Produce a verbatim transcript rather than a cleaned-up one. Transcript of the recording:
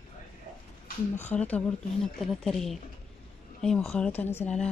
المخرطة برضو هنا بتلاتة ريال، اي مخرطة نزل عليها.